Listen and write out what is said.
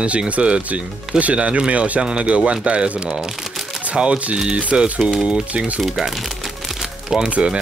形射金，这显然就没有像那个万代的什么超级射出金属感光泽那样。